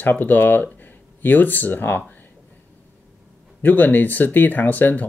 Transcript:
差不多油脂哈。如果你吃低糖生酮。